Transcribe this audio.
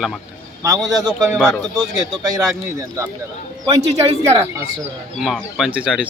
मागता. मागून द्या, जो कमी मागतो तोच घेतो, काही राग नाही त्यांचा आपल्याला. 45 करा. मग 45.